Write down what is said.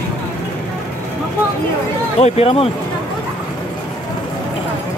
Oy, pira mo.